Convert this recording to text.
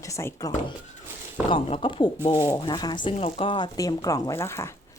จะใส่กล่อง กล่องเราก็ผูกโบนะคะ ซึ่งเราก็เตรียมกล่องไว้แล้วค่ะ